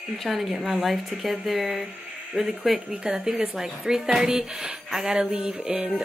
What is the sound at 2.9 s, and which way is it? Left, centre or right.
Speech, centre.